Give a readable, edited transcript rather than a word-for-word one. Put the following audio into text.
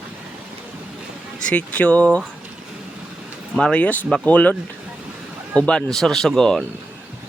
Sitio Marius, Bacolod, Juban, Sorsogon.